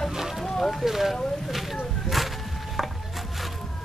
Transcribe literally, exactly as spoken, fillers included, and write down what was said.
Okay, man.